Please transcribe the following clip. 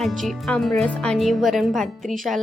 भाजी, आमरस आणि वरण भात. त्रिशाला.